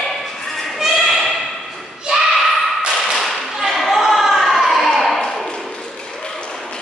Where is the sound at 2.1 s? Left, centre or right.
Right.